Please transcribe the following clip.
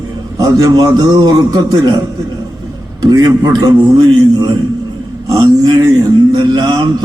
അത് ബദർ ഉറക്കത്തിലാണ്. പ്രിയപ്പെട്ട മുഅ്മിനീങ്ങളെ, അങ്ങനെ എന്തെല്ലാം.